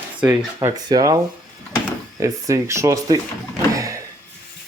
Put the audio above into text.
Цей аксіал SCX 6.